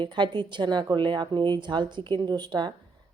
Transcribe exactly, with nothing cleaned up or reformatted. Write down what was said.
খাইতে ইচ্ছা না করলে আপনি এই ঝাল চিকেন রোস্টটা।